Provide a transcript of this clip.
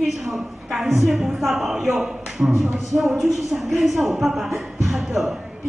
非常感谢菩萨保佑。首先，我就是想看一下我爸爸他的。